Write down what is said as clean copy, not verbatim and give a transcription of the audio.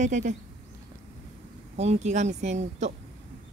痛い痛い。本気髪せんと。